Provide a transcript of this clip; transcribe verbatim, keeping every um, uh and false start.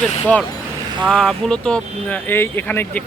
পর মূলত এই এখানে যে।